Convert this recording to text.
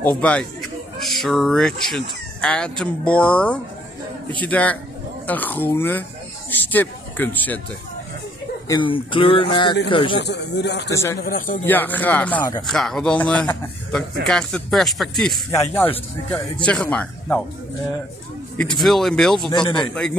Of bij Sir Richard Attenborough, dat je daar een groene stip kunt zetten. In een kleur naar keuze. Wil je de achterliggende gedachte ook nog Ja, graag. Maken? Graag, want dan krijgt het perspectief. Ja, juist. Zeg het maar. Nou, Niet te veel in beeld, want Nee. Ik